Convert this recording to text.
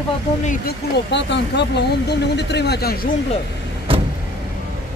Domne, îi dă cu lopata în cap la om, domne, unde trăim aici, în junglă?